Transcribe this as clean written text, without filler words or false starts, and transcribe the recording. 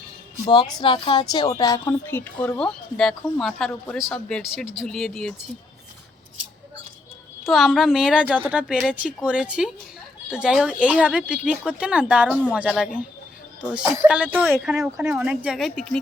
Box রাখা আছে, ওটা এখন ফিট করব। দেখো মাথার উপরে সব বেডশিট ঝুলিয়ে দিয়েছি। তো আমরা মেয়েরা যতটা পেরেছি করেছি। তো যাই হোক, এইভাবে পিকনিক করতে না দারুণ মজা লাগে। তো শীতকালে তো এখানে ওখানে অনেক জায়গায় পিকনিক।